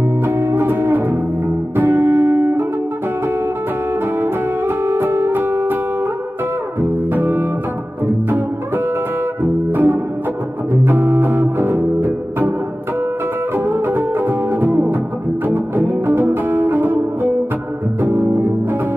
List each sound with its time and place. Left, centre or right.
0.2 s music: right
4.2 s music: right
6.8 s music: right
9.4 s music: right
13.7 s music: right